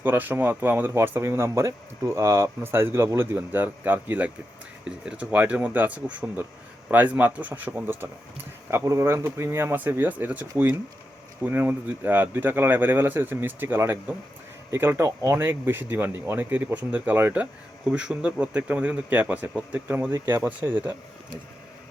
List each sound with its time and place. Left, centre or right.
0.0 s speech: right
11.4 s speech: right
15.4 s speech: right
20.1 s speech: right
20.4 s speech: right